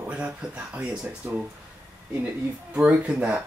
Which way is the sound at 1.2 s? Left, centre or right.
Right.